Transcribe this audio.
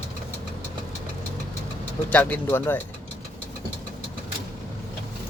รู้จักดินด่วนด้วย